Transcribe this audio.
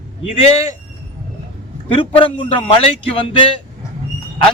இதே திருப்பரங்குன்றம் மலைக்கு வந்து.